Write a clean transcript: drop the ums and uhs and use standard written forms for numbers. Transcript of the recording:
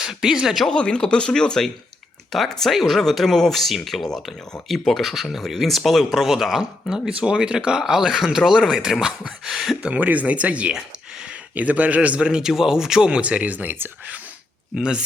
Після чого він купив собі оцей. Так, цей вже витримував 7 кВт у нього. І поки що ще не горів. Він спалив провода від свого вітряка, але контролер витримав. Тому різниця є. І тепер же ж зверніть увагу, в чому ця різниця.